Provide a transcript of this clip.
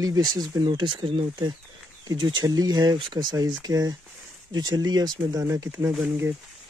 Basis पे notice करना होता है कि जो छल्ली है उसका साइज़ क्या है, जो छल्ली है उसमें दाना कितना बन गया।